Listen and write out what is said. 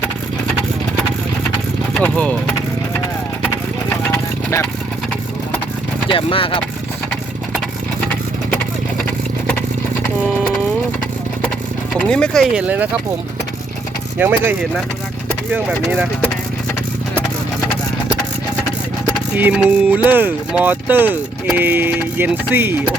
โอ้โห แบบ แจ่มมากครับ ผมนี่ไม่เคยเห็นเลยนะครับผม ยังไม่เคยเห็นนะ เครื่องแบบนี้นะ อีมูเลอร์มอเตอร์เอเยนซี่